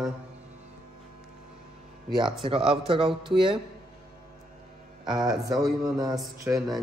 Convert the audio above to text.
Viacero autorov tu je a zaujíma nás, čo je na